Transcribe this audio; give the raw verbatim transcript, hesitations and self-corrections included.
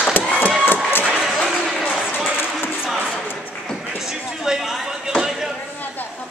Ready to shoot two, ladies. Get lined up.